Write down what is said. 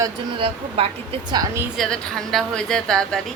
তার জন্য দেখো বাটিতে চা নিয়েছি যাতে ঠান্ডা হয়ে যায় তাড়াতাড়ি।